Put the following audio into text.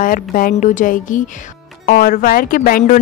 Wire band हो जाएगी। और वायर के बैंड होने।